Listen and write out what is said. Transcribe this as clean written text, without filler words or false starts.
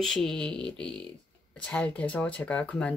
실이 잘 돼서 제가 그만.